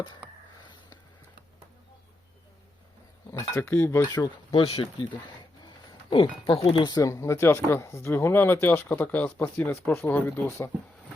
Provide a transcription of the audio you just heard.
Ось такий бачок, вообще какие-то. Ну, походу все. Натяжка с двигуна, натяжка такая с пластины с прошлого видоса.